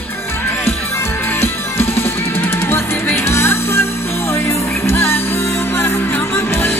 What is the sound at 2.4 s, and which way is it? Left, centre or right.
Music, left.